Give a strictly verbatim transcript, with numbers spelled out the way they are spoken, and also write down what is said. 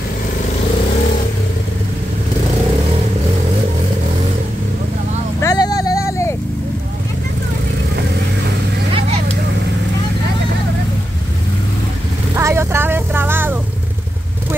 Dale, dale, dale. Ay, otra vez trabado.